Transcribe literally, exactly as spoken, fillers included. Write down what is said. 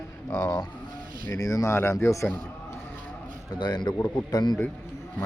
ആ, ഇനി ഇത് നാലാം തീയതി അവസാനിക്കും. ഇതാ എന്റെ കൂടെ കുട്ടനുണ്ട്.